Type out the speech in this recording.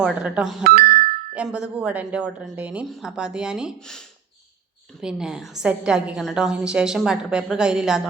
Order കേട്ടോ. ഒരു 80 പൂവടന്റെ order ഉണ്ടേനി. അപ്പോൾ അത് ഞാൻ പിന്നെ സെറ്റാക്കിക്കണം കേട്ടോ. അതിന് ശേഷം ബട്ടർ പേപ്പർ കയ്യിലില്ലാത്തതുകൊണ്ട്.